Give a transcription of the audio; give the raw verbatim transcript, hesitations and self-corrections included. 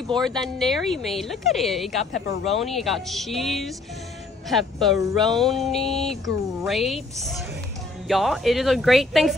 Board that Neri made. Look at it. It got pepperoni, it got cheese, pepperoni, grapes. Y'all, it is a great Thanksgiving.